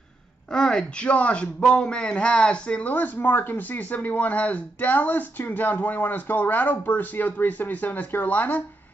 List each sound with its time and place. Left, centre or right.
0.5 s a man's voice: centre